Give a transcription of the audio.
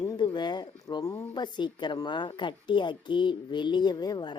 விந்துவை ரொம்ப சீக்கிரமாக கட்டியாக்கி வெளியவே வர.